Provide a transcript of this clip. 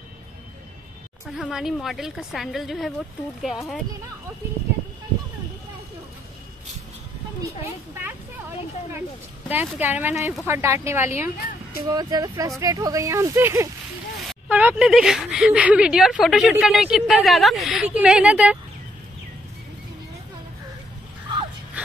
और हमारी मॉडल का सैंडल जो है वो टूट गया है। लेना और फिर इसके दूसरा दूसरा ऐसे होगा, एक बैक से और एक फ्रंट से। तो कैमरामैन हमें बहुत डांटने वाली हैं क्योंकि बहुत ज़्यादा फ्रस्ट्रेट हो गई हैं हमसे। और आपने देखा वीडियो और फोटो शूट करने में कितना ज़्यादा मेहनत है।